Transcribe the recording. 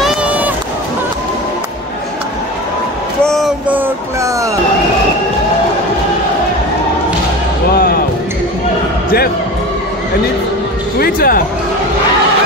Bombo Club. Wow. Jeff, and it's Twitter.